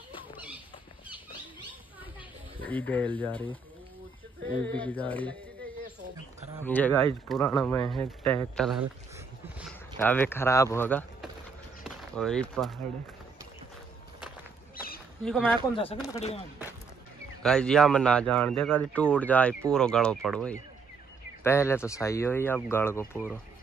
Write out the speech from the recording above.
ये गैल जा रही है, ये भी जा रही है। ये गाइस पुराना में है ट्रैक्टर हल, अभी खराब होगा। और ये पहाड़ है। ये को मैं कौन जा सकता लकड़ी में? गाइस यहाँ मैं ना जान दे, कभी टूट जाए पूरो गड़ो पड़ो ही। पहले तो सही हो, अब गड़ को पूरो।